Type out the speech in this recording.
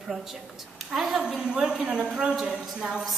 Project. I have been working on a project now for